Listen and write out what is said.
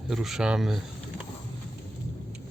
Ruszamy.